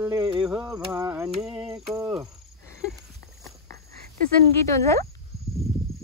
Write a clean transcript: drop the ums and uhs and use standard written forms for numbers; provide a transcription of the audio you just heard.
हो भनेको। त्यसो नि गीत हुन्छ र?